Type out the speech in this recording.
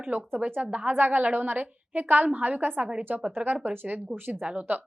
लोकसभेच्या 10 जागा लढवणारे हे काल महाविकास आघाडीच्या पत्रकार परिषदेत घोषित झालं होतं.